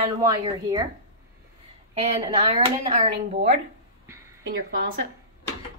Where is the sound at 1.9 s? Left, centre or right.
Centre.